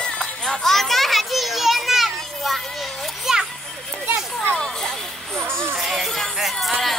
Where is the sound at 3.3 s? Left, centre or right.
Centre.